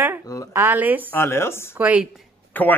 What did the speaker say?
Alice. Alice. Quaid. Quaid.